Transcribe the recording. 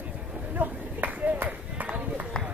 No,